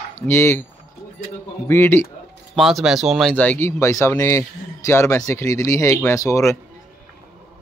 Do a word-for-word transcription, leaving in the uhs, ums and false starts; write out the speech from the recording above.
ये बीड पांच भैंस ऑनलाइन जाएगी। भाई साहब ने चार भैंसें खरीद ली है, एक भैंस और।